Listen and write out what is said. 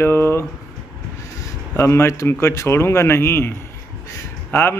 अब मैं तुमको छोड़ूंगा नहीं। आप।